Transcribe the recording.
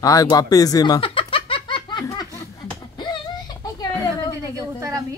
Ay, guapísima. Es que me tiene que gustar a mí.